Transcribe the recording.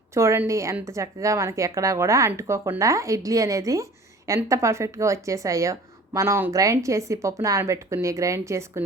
చూడండి ఎంత చక్కగా మనకి ఎక్కడా కూడా అంటుకోకుండా ఇడ్లీ అనేది ఎంత పర్ఫెక్ట్గా వచ్చేసాయో. మనం గ్రైండ్ చేసి పప్పు నానబెట్టుకుని గ్రైండ్ చేసుకుని.